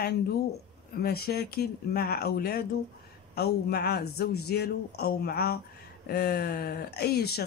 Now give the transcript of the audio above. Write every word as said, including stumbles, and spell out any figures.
عنده مشاكل مع أولاده أو مع الزوج ديالو أو مع آه، اي شخص.